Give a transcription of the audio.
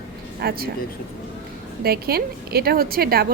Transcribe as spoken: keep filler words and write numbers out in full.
আচ্ছা, দেখেন, এটা হচ্ছে ডাবল।